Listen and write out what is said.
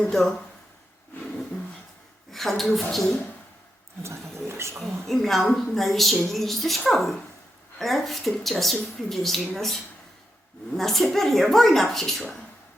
Do handlówki i miałam na jesieni iść do szkoły. Ale w tym czasie wywieźli nas na Syberię. Wojna przyszła.